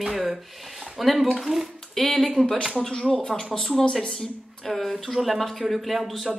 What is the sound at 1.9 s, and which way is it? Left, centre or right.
Speech, centre.